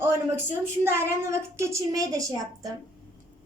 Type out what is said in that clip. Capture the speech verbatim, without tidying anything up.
Oynamak istiyorum. Şimdi ailemle vakit geçirmeyi de şey yaptım.